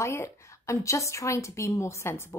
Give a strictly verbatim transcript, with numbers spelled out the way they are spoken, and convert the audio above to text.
I'm just trying to be more sensible.